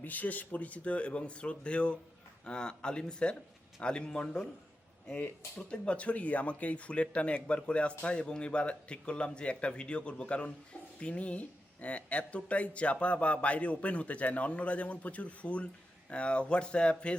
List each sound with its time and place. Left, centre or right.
0.0 s speech: left